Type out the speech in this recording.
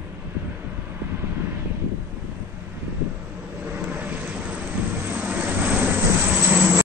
(no speech)